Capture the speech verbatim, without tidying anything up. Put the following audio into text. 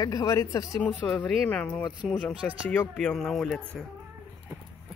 Как говорится, всему свое время. Мы вот с мужем сейчас чаек пьем на улице.